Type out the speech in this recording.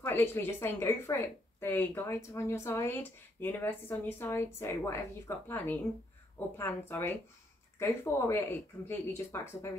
Quite literally just saying go for it. The guides are on your side, the universe is on your side, so whatever you've got planning, or planned, sorry, go for it. It completely just backs up everything.